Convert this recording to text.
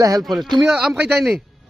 Help করে। তুমি আম খাইতাই নি?